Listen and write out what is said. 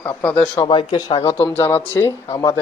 আপনাদের সবাইকে স্বাগতম জানাচ্ছি আমাদের।